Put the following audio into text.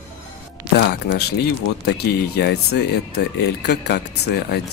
Так, нашли вот такие яйца. Это Элька, как С1.